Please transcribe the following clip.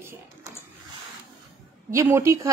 ये मोटी।